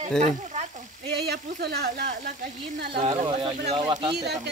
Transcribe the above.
Sí. Ella ya puso la gallina, la Claro, ella ha ayudado bastante.